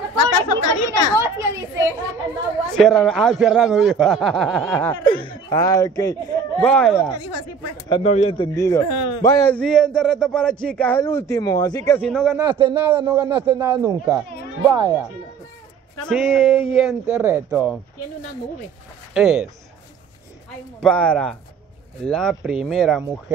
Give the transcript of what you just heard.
Va a estar socadita. Negocio, dice. Cierra, ah, Serrano dijo. Ah, ok. Vaya. Dijo así, pues. No había entendido. Vaya, siguiente reto para chicas, el último. Así que si no ganaste nada, no ganaste nada nunca. Vaya. Siguiente reto. Tiene una nube. Es para la primera mujer.